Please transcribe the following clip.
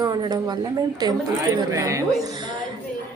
ఉండడం వల్ల మేము టెంపుల్కి వెళ్ళాము.